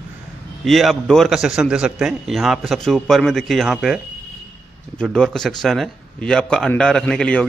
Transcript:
ये आप डोर का सेक्शन देख सकते हैं। यहाँ पे सबसे ऊपर में देखिए, यहाँ पे जो डोर का सेक्शन है ये आपका अंडा रखने के लिए हो।